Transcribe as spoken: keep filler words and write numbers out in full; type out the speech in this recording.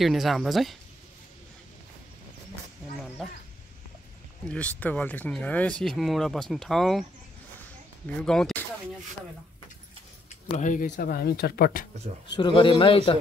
हुनेछ हाम्रो चाहिँ। हेर्नु होला, यस्तो बल देख्नु गाइस, यी मुढा बस्ने ठाउँ, भ्यू गाउँ। ल है गाइस, अब हामी चटपट सुरु गऱ्यौँ है त।